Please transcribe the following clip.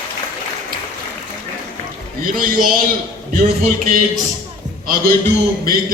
You all beautiful kids are going to make.